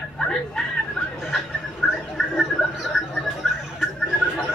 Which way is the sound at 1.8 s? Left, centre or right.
Centre.